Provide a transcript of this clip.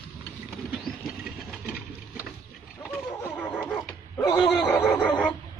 रुक, रुक, रुक, रुक, रुक, रुक।